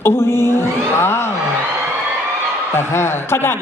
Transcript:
อุ้ย ว้าว แต่แค่ ขนาด